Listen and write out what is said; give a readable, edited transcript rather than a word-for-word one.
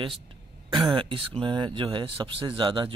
इसमें जो है सबसे ज़्यादा जो।